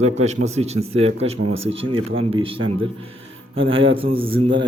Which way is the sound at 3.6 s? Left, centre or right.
Right.